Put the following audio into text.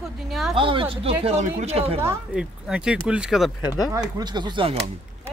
Ana, već do pherda, mi kulička pherda. I, ake kulička da pherda? Aj, kulička so se anga mi.